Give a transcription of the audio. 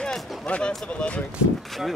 Class of 11.